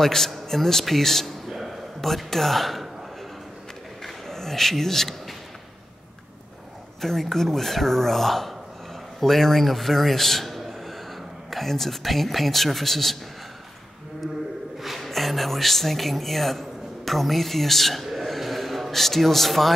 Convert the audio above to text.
In this piece, but she is very good with her layering of various kinds of paint surfaces. And I was thinking, yeah, Prometheus steals fire.